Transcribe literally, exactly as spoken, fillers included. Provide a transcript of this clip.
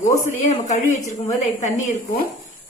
கோசுலயே நம்ம கழுவி வச்சிருக்கும் போது லைட் தண்ணி இருக்கும்.